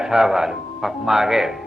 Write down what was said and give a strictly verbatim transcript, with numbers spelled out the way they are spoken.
ထားပါလို့မှာခဲ့။